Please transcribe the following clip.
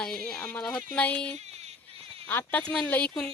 नाही, आम्हाला होत नाही. आत्ताच म्हणलं इकून.